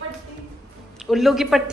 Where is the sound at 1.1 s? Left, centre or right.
Centre.